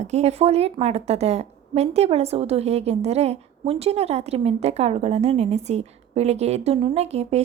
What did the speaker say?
ಎಫ್ಫೋಲಿಯೇಟ್ ಮಾಡುತ್ತದೆ. ಮೆಂತ್ಯ ಬಳಸುವುದು ಹೇಗೆಂದರೆ, ಮುಂಚಿನ ರಾತ್ರಿ ಮೆಂತ್ಯ ಕಾಳುಗಳನ್ನು ನೆನೆಸಿ, ಬೆಳಿಗ್ಗೆ ಎದ್ದು ನುಣ್ಣಗೆ ಪೇಸ್ಟ್.